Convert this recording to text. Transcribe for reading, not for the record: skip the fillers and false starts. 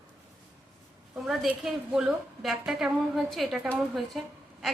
তোমরা দেখে বলো ব্যাগটা কেমন হয়েছে, এটা কেমন হয়েছে।